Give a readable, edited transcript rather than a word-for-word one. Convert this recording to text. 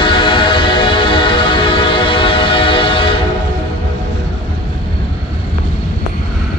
(no speech)